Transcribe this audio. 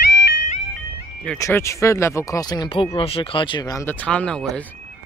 Your Churchford level crossing in Port Royal College around the time now is.